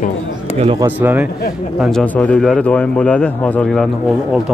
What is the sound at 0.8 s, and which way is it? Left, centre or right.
A man's voice, centre.